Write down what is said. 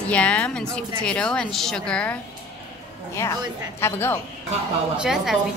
Yam and sweet potato and sugar. Yeah, have a go. Just as we